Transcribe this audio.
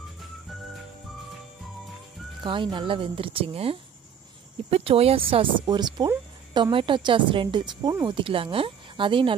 காய் நல்லா வெந்துருச்சுங்க. இப்போ soya sauce 1 spoon, tomato sauce 2 spoon ஊற்றிக்கலாங்க. அதையும் நல்லா.